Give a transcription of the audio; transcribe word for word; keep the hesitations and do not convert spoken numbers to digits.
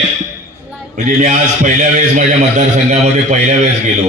म्हणजे मी आज पहिल्या वेळेस माझ्या मतदारसंघामध्ये पहिल्या वेळेस गेलो.